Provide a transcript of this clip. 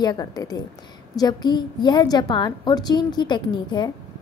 किया करते थे, जबकि यह जापान और चीन की टेक्निक है।